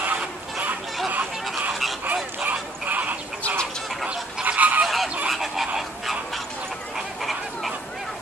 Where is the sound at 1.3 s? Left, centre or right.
Centre.